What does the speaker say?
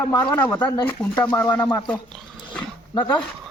મારવાના વધારે નહીં, કુંટા મારવાના મારતો નકા.